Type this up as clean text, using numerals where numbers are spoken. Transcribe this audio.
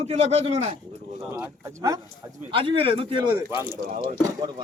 170 பேர் சொல்லுங்கண்ணே. அஜ்மீர் 170.